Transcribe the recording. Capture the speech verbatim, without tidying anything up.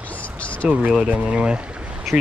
Still reel it in anyway.